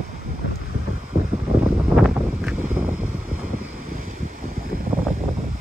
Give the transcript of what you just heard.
(no speech)